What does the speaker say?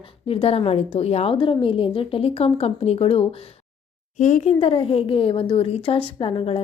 ನಿರ್ಧಾರ ಮಾಡಿತ್ತು. ಯಾವುದರ ಮೇಲೆ ಅಂದರೆ, ಟೆಲಿಕಾಮ್ ಕಂಪ್ನಿಗಳು ಹೇಗೆಂದರೆ ಹೇಗೆ ಒಂದು ರೀಚಾರ್ಜ್ ಪ್ಲಾನ್ಗಳನ್ನು.